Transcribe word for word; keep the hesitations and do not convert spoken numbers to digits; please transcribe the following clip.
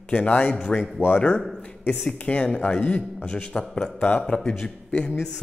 Can I drink water? Esse can aí, a gente está para tá para pedir permissão.